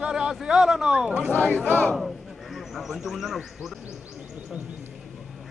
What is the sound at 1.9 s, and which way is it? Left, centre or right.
A man's voice, centre.